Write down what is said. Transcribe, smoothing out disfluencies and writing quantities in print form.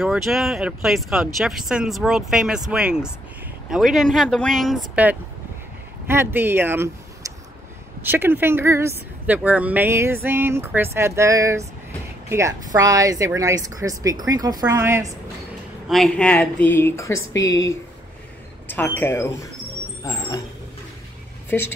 Georgia at a place called Jefferson's World Famous Wings. Now, we didn't have the wings, but had the chicken fingers that were amazing. Chris had those. He got fries. They were nice, crispy crinkle fries. I had the crispy taco, fish.